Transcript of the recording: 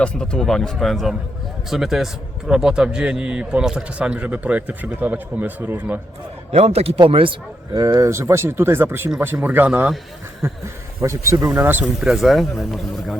Czas na tatuowaniu spędzam. W sumie to jest robota w dzień i po nocach czasami, żeby projekty przygotować, pomysły różne. Ja mam taki pomysł, że właśnie tutaj zaprosimy właśnie Morgana. Właśnie przybył na naszą imprezę. No i może Morgan.